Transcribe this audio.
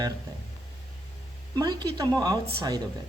Makikita mo outside of it.